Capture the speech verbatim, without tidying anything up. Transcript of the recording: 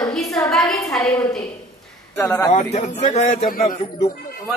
ही सहभागी झाले होते. त्यांचं काय, त्यांना सुख दुःख.